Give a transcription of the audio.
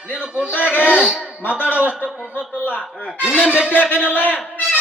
ನೀನು ಕುಂಟಾಗ ಮಾತಾಡುವಷ್ಟು ಪುರ್ಸೊತ್ತಿಲ್ಲ. ಇನ್ನೇನ್ ಭೇಟಿ ಹಾಕನಲ್ಲ.